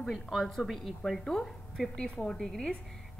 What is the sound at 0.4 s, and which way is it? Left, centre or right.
A woman's voice, centre.